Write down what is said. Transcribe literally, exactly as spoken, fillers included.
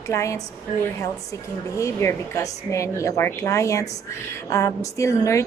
Clients' poor health-seeking behavior, because many of our clients um, still nurture.